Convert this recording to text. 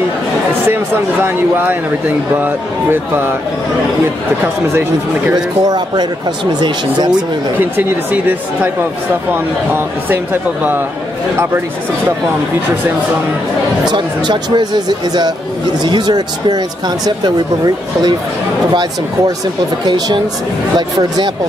It's Samsung Design UI and everything, but with the customizations from the carriers? With core operator customizations, so absolutely. We continue to see this type of stuff on the same type of operating system stuff on future Samsung. TouchWiz is a user experience concept that we believe provides some core simplifications. Like, for example,